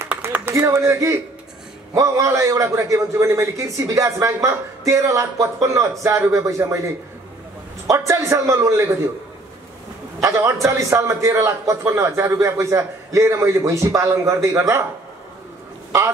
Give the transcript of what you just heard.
किनभनेदेखि म उहाँलाई एउटा कुरा के भन्छु भने मैले कृषि विकास ब्याङ्कमा 13,55,000 रुपियाँ पैसा मैले 48 सालमा लोन लिएको थियो। आज 48 सालमा 13,55,000 रुपियाँ पैसा लिएर मैले भैँसी पालन गर्दै गर्दा।